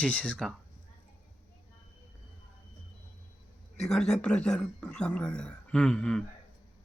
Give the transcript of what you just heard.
विशेष का? तिकडचा प्रचार चांगला झाला. हम्म, हम्म.